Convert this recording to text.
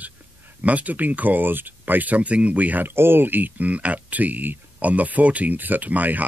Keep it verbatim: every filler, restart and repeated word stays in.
Must have been caused by something we had all eaten at tea on the fourteenth at my house.